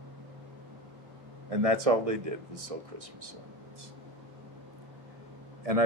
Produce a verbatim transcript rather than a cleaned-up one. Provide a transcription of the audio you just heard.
And that's all they did was sell Christmas ornaments. And I